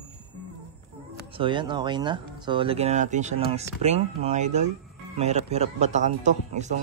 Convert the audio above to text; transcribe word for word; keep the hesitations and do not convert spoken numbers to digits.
So yan, okay na. So lagyan na natin siya ng spring mga idol. Mahirap-hirap batakan to. Isang